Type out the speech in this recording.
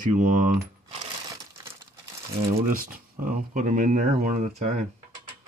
Too long. And we'll just put them in there one at a time.